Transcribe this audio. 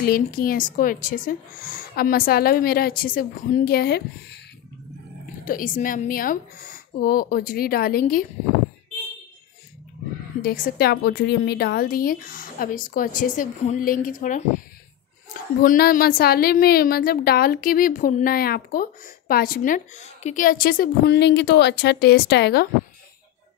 Clean किए हैं इसको अच्छे से। अब मसाला भी मेरा अच्छे से भुन गया है, तो इसमें अम्मी अब वो ओजरी डालेंगी। देख सकते हैं आप, ओजरी अम्मी डाल दी है। अब इसको अच्छे से भून लेंगी। थोड़ा भूनना मसाले में मतलब डाल के भी भूनना है आपको 5 मिनट, क्योंकि अच्छे से भून लेंगे तो अच्छा टेस्ट आएगा।